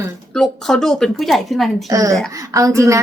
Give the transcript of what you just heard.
ลุคเขาดูเป็นผู้ใหญ่ขึ้นมาทันทีเลยอะ เอาจริงๆนะ